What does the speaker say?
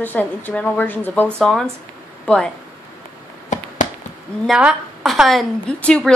Instrumental versions of both songs, but not on YouTube.